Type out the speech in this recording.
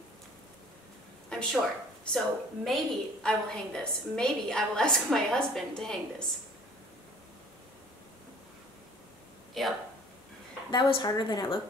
I'm short, so maybe I will hang this. Maybe I will ask my husband to hang this. Yep. That was harder than it looked.